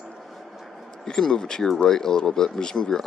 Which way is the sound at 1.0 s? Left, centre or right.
Centre.